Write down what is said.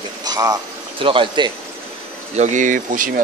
다 들어갈 때 여기 보시면.